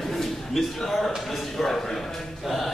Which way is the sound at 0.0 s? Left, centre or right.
Centre.